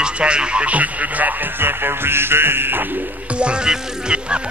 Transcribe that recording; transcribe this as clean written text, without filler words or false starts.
This type of shit, it happens every day.